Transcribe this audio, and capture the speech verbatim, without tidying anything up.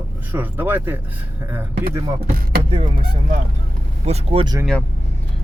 Що ж, давайте е, підемо, подивимося на пошкодження.